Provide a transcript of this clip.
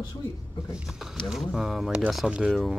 Sweet. Okay. Never mind. I guess I'll do.